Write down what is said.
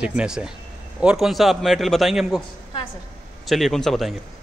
Thickness है। और कौन सा आप मटेरियल बताएंगे हमको? हाँ सर। चलिए कौन सा बताएंगे?